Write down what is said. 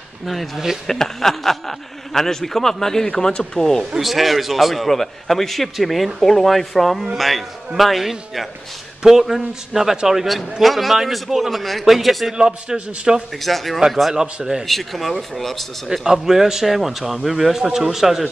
No, it's very... And as we come off Maggie, we come on to Paul. Whose hair is also... Owen's brother. And we've shipped him in all the way from... Maine. Maine. Yeah. Portland, no, that's Oregon. Portland, Maine. There's Portland, Maine. Where you get the lobsters and stuff. Exactly right. A great lobster there. You should come over for a lobster sometime. I've rehearsed there one time. We rehearsed for two. So